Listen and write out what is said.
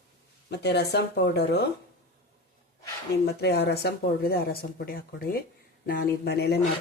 ಮತ್ತು ರಸಂ ಪೌಡರು, ನಿಮ್ಮ ಹತ್ರ ಯಾವ ರಸಂ ಪೌಡ್ರ್ ಇದೆ ಆ ರಸಂ ಪುಡಿ ಹಾಕ್ಕೊಡಿ. ನಾನು ಇದು ಮನೆಯಲ್ಲೇ.